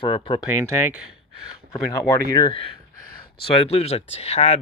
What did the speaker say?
For a propane tank, propane hot water heater. So I believe there's a tad